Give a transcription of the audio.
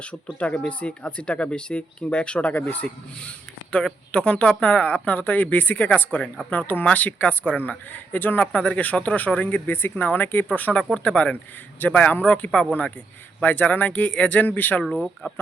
70 টাকা বেসিক, 80 টাকা বেসিক কিংবা 100 টাকা বেসিক। তো তখন তো আপনারা তো এই বেসিকে কাজ করেন, আপনারা তো মাসিক কাজ করেন না। এই জন্য আপনাদেরকে 1700 রিঙ্গিত বেসিক না। অনেকেই প্রশ্নটা করতে পারেন যে ভাই আমরাও কি পাবো নাকি? ভাই যারা নাকি এজেন্ট বিশাল লোক, আপনার।